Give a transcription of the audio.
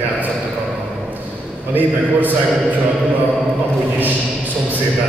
Játszottak abban. A népek országútja, a Duna amúgy is szomszéddá.